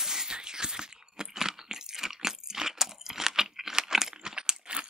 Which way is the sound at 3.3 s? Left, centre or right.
Centre.